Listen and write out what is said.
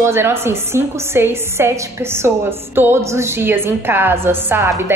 Eram assim, 5, 6, 7 pessoas todos os dias em casa, sabe?